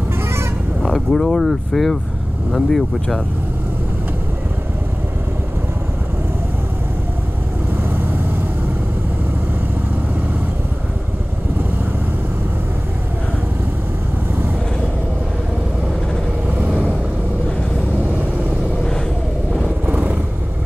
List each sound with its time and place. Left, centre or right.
0.8 s speech: centre
7.7 s vehicle: right
16.4 s vehicle: right
19.9 s vehicle: right